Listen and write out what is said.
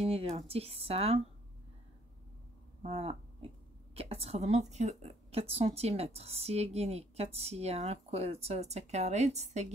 Diɣen tik tesɛa. Voilà. Ad txedmeḍ 4 centimètres. Syagini 4 sya akk d takarit, tagi.